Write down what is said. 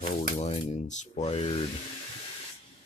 Powerline inspired.